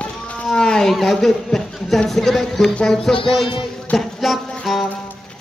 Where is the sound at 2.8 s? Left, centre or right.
Centre.